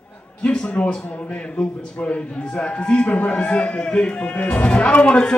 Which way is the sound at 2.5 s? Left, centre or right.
Left.